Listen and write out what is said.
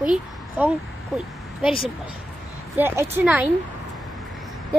Kui, Hong Kui. Very simple. The H9.